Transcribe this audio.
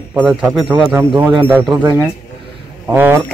पदस्थापित होगा तो हम दोनों जगह डॉक्टर देंगे और।